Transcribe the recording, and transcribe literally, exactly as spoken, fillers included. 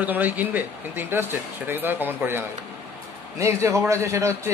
তোমরা কি কিনবে, কিন্তু ইন্টারেস্টেড, সেটা কিন্তু আমাকে কমেন্ট করে জানাবে। নেক্সট যে খবর আছে সেটা হচ্ছে।